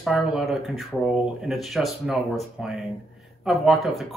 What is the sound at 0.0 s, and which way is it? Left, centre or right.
A man's voice, centre.